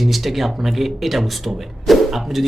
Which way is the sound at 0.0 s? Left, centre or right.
Centre.